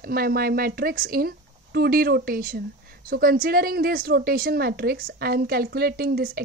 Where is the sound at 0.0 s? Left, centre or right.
Right.